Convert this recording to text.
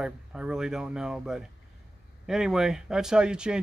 I really don't know. But anyway, that's how you change.